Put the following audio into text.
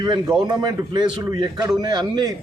Even government ప్లేసులు ఎక్కడున్నాయి అన్ని.